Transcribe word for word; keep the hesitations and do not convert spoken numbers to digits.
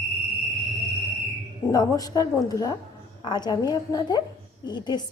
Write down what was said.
নমস্কার বন্ধুরা, আজ আমি আপনাদের ঈদ।